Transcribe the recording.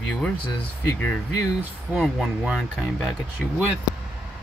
Viewers, this is Figure Reviews 411 coming back at you with